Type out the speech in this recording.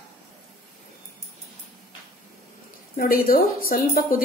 ನೋಡಿ, ಇದು ಸ್ವಲ್ಪ ಕುದಿ.